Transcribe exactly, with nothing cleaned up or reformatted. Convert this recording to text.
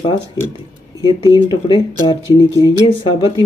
पास ये ये तीन टुकड़े दालचीनी के हैं, ये साबुत ही।